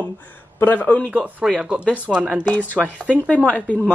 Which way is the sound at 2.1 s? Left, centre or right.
Centre.